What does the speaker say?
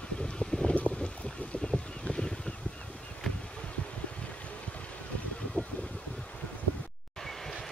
(no speech)